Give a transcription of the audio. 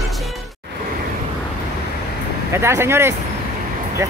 ¿Qué tal, señores? Ya